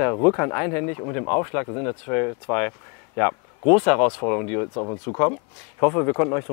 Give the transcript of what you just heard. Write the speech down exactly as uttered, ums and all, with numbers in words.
Der Rückhand einhändig und mit dem Aufschlag, das sind jetzt zwei, zwei ja, große Herausforderungen, die jetzt auf uns zukommen. Ich hoffe, wir konnten euch so